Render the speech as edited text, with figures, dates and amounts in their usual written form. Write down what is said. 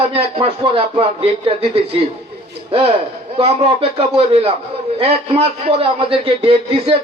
আমি এক মাস পরে আপনার ডেটটা দিতেছি। হ্যাঁ, তো আমরা অপেক্ষা করে রইলাম। এক মাস পরে আমাদেরকে ডেট দিছে।